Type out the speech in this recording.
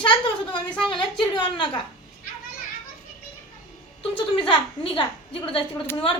शांत बसा, तुम्हाला मी सांगा ना, चिरडी आणू नका. तुमचं तुम्ही जा, निघा जिकडे जायचं तिकडे. तुम्ही वाट.